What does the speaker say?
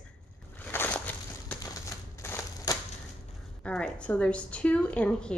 All right, so there's two in here.